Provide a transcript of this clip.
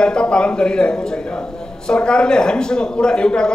पालन गरिरहेको छैन। सरकारले हामीसँग कुरा एउटा।